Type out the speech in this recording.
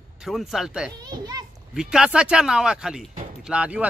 ठेवून चालतंय. विकासाच्या नावाखाली इथला आदिवासी.